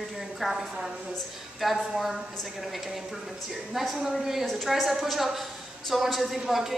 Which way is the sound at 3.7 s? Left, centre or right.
Centre.